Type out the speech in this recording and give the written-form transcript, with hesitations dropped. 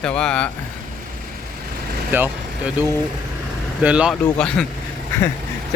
แต่ว่า เดี๋ยวดู เดินเลาะดูก่อน